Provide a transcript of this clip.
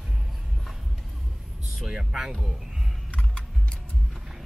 Soyapango.